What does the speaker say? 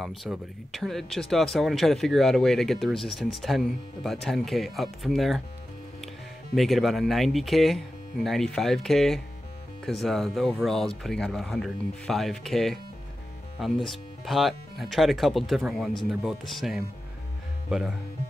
But if you turn it just off, so I want to try to figure out a way to get the resistance about 10K up from there. Make it about a 90K, 95K, because the overall is putting out about 105K on this pot. I've tried a couple different ones and they're both the same, but.